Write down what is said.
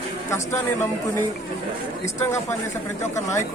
కష్టాన్ని నమ్ముకుని ఇష్టంగా పనిచేసే ప్రతి ఒక్క నాయకుడు.